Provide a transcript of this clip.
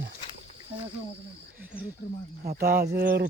आता आज.